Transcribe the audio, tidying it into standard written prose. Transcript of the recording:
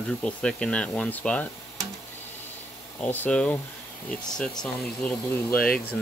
Quadruple thick in that one spot. Also, it sits on these little blue legs, and